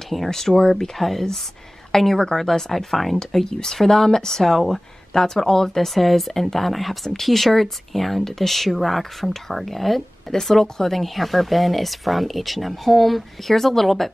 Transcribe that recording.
Container Store because I knew regardless I'd find a use for them. So that's what all of this is. And then I have some t-shirts and this shoe rack from Target. This little clothing hamper bin is from H&M Home. Here's a little bit